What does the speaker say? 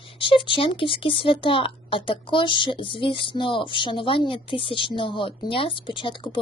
Шевченківські свята, а також, звісно, вшанування тисячного дня з початку.